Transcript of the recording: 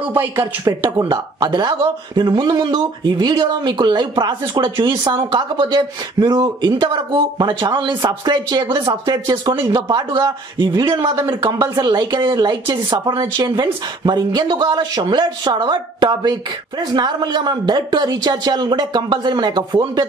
రూపాయి ఖర్చు పెట్టకుండా. అదిలాగో నేను ముందు ముందు ఈ వీడియోలో మీకు లైవ్ ప్రాసెస్ కూడా చూపిస్తాను. కాకపోతే మీరు ఇంతవరకు మన ఛానల్ని సబ్స్క్రైబ్ చేయకపోతే సబ్స్క్రైబ్ చేసుకోండి. దీంతో పాటుగా ఈ వీడియోని మాత్రం మీరు కంపల్సరీ లైక్ అనేది లైక్ చేసి సపోర్ట్ అనేది చేయండి ఫ్రెండ్స్. మరి ఇంకెందుకు ఆలస్యం, let's start our topic. Friends, normal గా మనం డైరెక్ట్ గా రీఛార్జ్ చేయాలనుకుంటే కంపల్సరీ మన యొక్క ఫోన్ పే